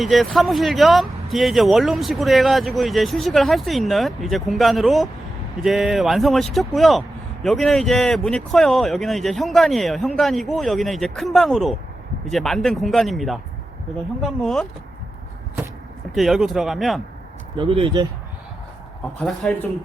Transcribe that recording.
이제 사무실 겸 뒤에 이제 원룸식으로 해가지고 이제 휴식을 할 수 있는 이제 공간으로 이제 완성을 시켰고요. 여기는 이제 문이 커요. 여기는 이제 현관이에요. 현관이고 여기는 이제 큰 방으로 이제 만든 공간입니다. 그래서 현관문 이렇게 열고 들어가면 여기도 이제 바닥 타일이 좀.